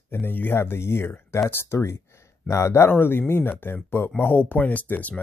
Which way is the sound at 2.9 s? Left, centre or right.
Left.